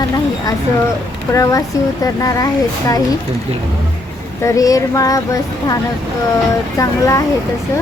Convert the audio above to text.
नाही असं प्रवासी उतरणार आहेत काही. तर येरमाळा बस स्थानक चांगलं आहे तसं.